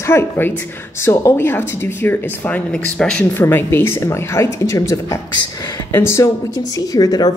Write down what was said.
Height, right? So all we have to do here is find an expression for my base and my height in terms of x. And so we can see here that our